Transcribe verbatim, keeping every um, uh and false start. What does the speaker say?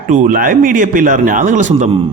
To live media pillar. ഞാൻ നിങ്ങളെ സ്വന്തം.